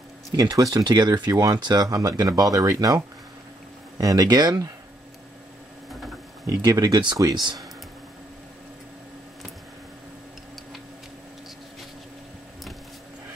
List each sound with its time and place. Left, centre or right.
0.4 s speech: right
1.3 s speech: right
1.6 s speech: right
4.0 s speech: right
6.5 s speech: right